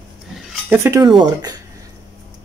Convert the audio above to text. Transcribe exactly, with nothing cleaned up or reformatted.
If it will work.